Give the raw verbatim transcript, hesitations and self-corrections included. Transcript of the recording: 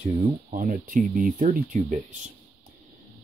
Two on a T B thirty-two base.